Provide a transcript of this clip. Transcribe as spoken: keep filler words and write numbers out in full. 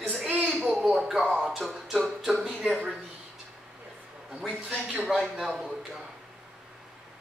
Is able, Lord God, to, to, to meet every need. And we thank you right now, Lord God.